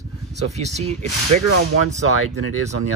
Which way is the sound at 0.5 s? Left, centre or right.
Right.